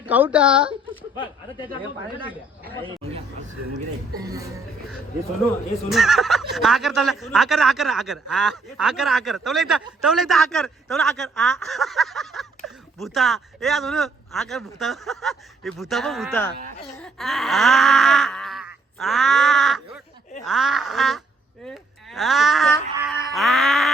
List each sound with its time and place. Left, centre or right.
0.0 s a man's voice: centre
1.1 s speech: centre
2.9 s speech: right
5.9 s a man's voice: centre